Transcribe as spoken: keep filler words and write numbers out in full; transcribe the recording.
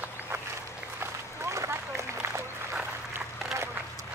What was that building before? The red one.